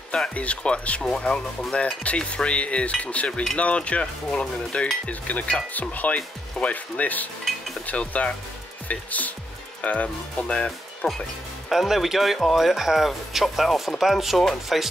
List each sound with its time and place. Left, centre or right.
0.3 s cutlery: left
5.0 s speech: left
7.8 s cutlery: left
8.8 s speech: left
9.8 s cutlery: left
11.7 s speech: centre